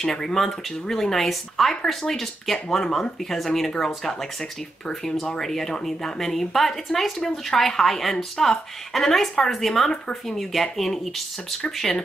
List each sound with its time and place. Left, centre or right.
0.0 s a woman's voice: centre